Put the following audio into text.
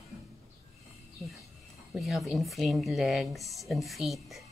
We have inflamed legs and feet.